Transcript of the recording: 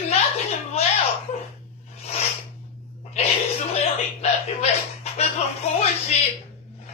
Nothing left. It's literally nothing left but some bullshit.